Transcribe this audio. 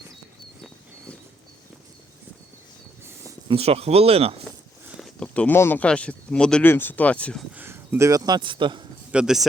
Ну що, хвилина. Тобто, умовно кажучи, моделюємо ситуацію. 19:50.